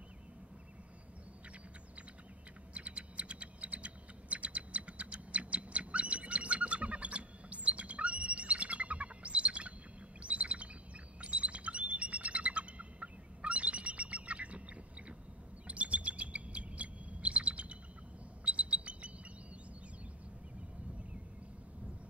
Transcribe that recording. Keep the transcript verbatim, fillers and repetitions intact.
(no speech)